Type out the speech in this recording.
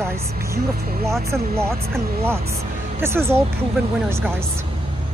Guys, beautiful, lots and lots and lots. This is all Proven Winners, guys.